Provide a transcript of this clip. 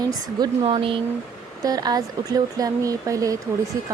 Friends, good morning. तर आज उठल्या उठल्या मी पहिले थोडीशी.